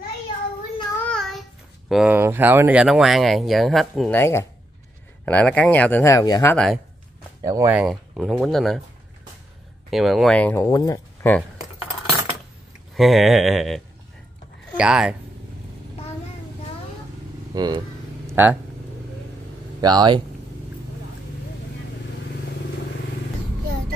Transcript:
Thôi nó giờ nó ngoan rồi, giờ hết đấy rồi. Hồi nãy nó cắn nhau thì thấy không, giờ hết rồi. Giờ ngoan rồi, mình không quýnh nó nữa. Nhưng mà ngoan không quýnh á ha. Trời. Ừ. Hả? Rồi.